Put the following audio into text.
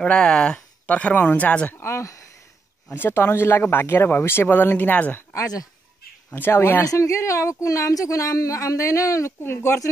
एउटा तर्खरमा हुनुहुन्छ आज। भनेपछि तनहुँ जिल्लाको भाग्य र भविष्य बदल्ने दिन आज। आज। भनेपछि अब यहाँ के अरे अब कुन आउँछ कुन आउँदैन गर्छ।